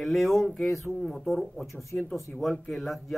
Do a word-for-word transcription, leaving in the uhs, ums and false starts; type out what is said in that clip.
El León, que es un motor ochocientos igual que el